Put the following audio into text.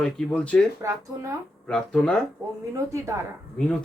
কি বলছে? প্রার্থনা প্রার্থনা ও মিনতি দ্বারা। মিনতি।